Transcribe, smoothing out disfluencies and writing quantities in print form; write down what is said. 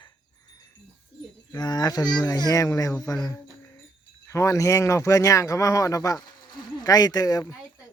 เพิ่นเมื่อยแฮงเลยผม ฮ้อนแฮงเนาะ เพื่อย่างเข้ามาฮอดเนาะป้า ไกลเติบ ไกลเติ